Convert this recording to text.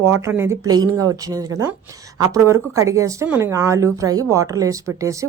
Water అనేది ప్లెయిన్గా వచ్చినది కదా, అప్పటి వరకు కడిగేస్తే మనకి ఆలు ఫ్రై వాటర్లో వేసి పెట్టేసి.